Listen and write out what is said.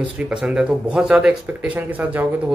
History पसंद है तो बहुत ज़्यादा एक्सपेक्टेशन के साथ जाओगे तो।